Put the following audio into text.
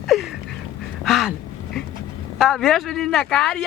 હાલ આ વેસણીના કાર્ય.